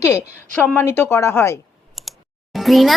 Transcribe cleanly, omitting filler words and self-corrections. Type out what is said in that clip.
কে সম্মানিত করা হয়।